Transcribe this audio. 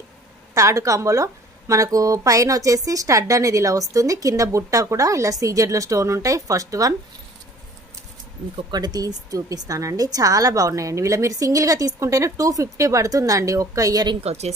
Third కాంబోలో మనకు పైన వచ్చేసి స్టడ్ అనేది ఇలా వస్తుంది, కింద బుట్ట కూడా ఇలా సీజెడ్లో స్టోన్ ఉంటాయి. ఫస్ట్ వన్ ఇంకొకటి తీసి చూపిస్తానండి, చాలా బాగున్నాయండి. ఇలా మీరు సింగిల్గా తీసుకుంటేనే 250 పడుతుందండి ఒక్క ఇయర్ రింగ్ వచ్చేసి.